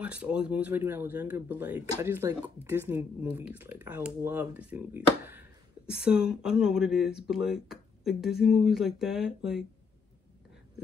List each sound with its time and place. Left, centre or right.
0.0 s speech: centre